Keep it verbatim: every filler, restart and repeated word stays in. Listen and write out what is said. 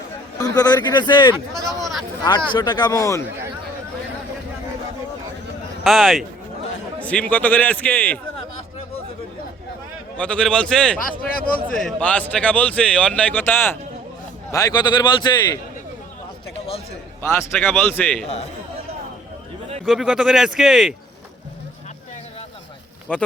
কত করে কিনেছেন? আটশো টাকা মন। ভাই, সিম কত করে আজকে? কত করে বলছে? পাঁচ টাকা বলছে। পাঁচ টাকা বলছে, অন্যায় কথা। ভাই, কত করে বলছে? পাঁচ টাকা বলছে। কপি কত করে আজকে? কত?